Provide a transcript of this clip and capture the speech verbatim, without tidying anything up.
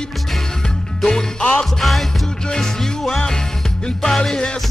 Don't ask I to dress you up in polyester.